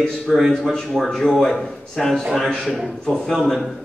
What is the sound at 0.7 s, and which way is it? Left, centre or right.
A man's voice, centre.